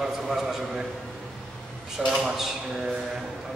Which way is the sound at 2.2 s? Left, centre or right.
Centre.